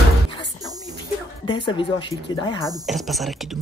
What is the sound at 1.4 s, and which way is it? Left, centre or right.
Speech, centre.